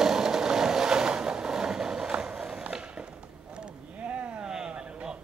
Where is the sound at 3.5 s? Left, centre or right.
Right.